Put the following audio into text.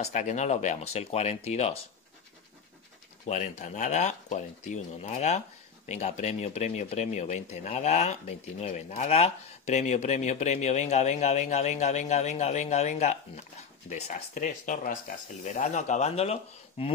Hasta que no los veamos. El 42. 40 nada, 41 nada. Venga, premio, premio, premio, 20 nada, 29 nada. Premio, premio, premio, venga, venga, venga, venga, venga, venga, venga, venga. Nada. Desastre, esto rascas. El verano acabándolo.